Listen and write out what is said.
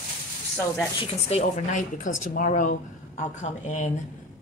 So that she can stay overnight, because tomorrow I'll come in.